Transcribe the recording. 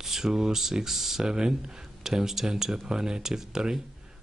267 times 10 to the power negative 3.